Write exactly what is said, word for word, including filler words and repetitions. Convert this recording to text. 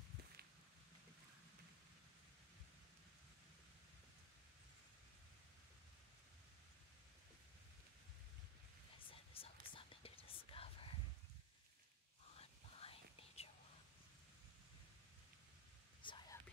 Like I said, there's always something to discover on my nature walk. So I hope